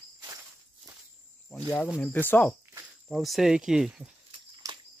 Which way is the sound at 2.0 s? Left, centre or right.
Left.